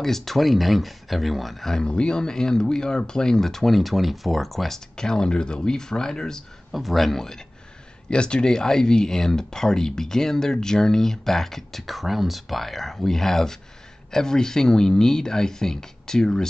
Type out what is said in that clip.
August 29th, everyone. I'm Liam, and we are playing the 2024 Quest Calendar, the Leaf Riders of Wrenwood. Yesterday, Ivy and party began their journey back to Crownspire. We have everything we need, I think, to